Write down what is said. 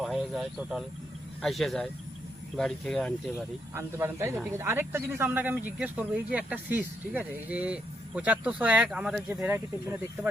হয়ে যায়, টোটাল আইসে যায়, বাড়ি থেকে আনতে পারি। আনতে পারেন, তাই তো? ঠিক আছে। আরেকটা জিনিস আপনাকে আমি জিজ্ঞেস করবো, এই যে একটা শীষ, ঠিক আছে, এই যে 7501 আমাদের যে ভ্যারাইটি পেছনে দেখতে পাচ্ছি।